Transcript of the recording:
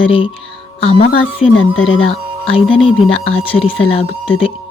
ಅಮಾವಾಸ್ಯೆ ನಂತರದ 5ನೇ ದಿನ ಆಚರಿಸಲಾಗುತ್ತದೆ.